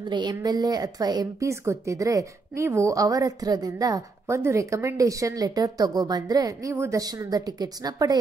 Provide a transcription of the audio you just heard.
ಅಂದರೆ MLA ಅಥವಾ MPs ಗೊತ್ತಿದ್ರೆ ನೀವು ಅವರ ಹತ್ರದಿಂದ ಒಂದು ರೆಕಮೆಂಡೇಶನ್ ಲೆಟರ್ ತಗೊಬಂದ್ರೆ ನೀವು ದರ್ಶನದ ಟಿಕೆಟ್ಸ್ನ ಪಡೆಯ.